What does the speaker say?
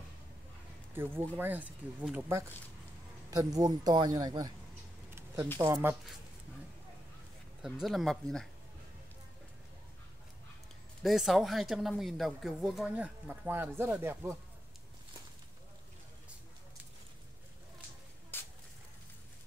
Kiều vuông các bác nhá, kiều vuông lộc bắc. Thân vuông to như này các bác này. Thân to mập. Đấy. Thân rất là mập như này. D6 250.000 đồng kiều vuông các bác nhá. Mặt hoa thì rất là đẹp luôn.